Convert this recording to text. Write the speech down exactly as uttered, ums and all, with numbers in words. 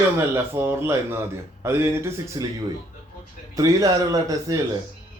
ഒന്നല്ല, ഫോറിലായിരുന്നു ആദ്യം. അത് കഴിഞ്ഞിട്ട് സിക്സിലേക്ക് പോയി. ത്രീയിൽ ആരുള്ള? ടെസയല്ലേ?